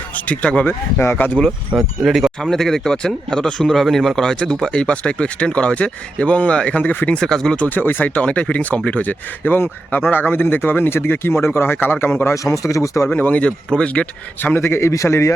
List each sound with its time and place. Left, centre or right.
0.3 s speech: left
1.5 s speech: centre
2.4 s speech: centre; by 7.2 s left
7.2 s speech: centre
7.5 s speech: left
12.3 s speech: left
13.1 s speech: left
14.4 s a man's voice: left